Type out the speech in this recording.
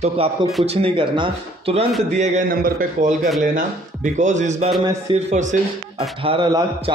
तो आपको कुछ नहीं करना, तुरंत दिए गए नंबर पे कॉल कर लेना, because इस बार मैं सिर्फ और सिर्फ 18 लाख।